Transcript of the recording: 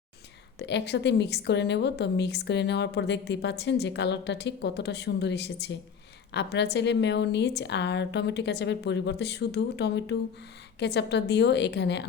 তো একসাথে মিক্স করে নেব। তো মিক্স করে নেওয়ার পর দেখতেই পাচ্ছেন যে কালারটা ঠিক কতটা সুন্দর এসেছে। আপনারা চাইলে মেয়োনিজ আর টমেটো কেচাপের পরিবর্তে শুধু টমেটো কেচাপটা দিয়েও এখানে।